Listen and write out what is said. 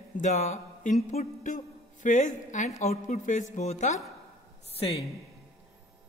The input phase and output phase both are same.